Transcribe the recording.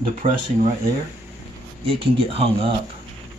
Depressing right there, it can get hung up.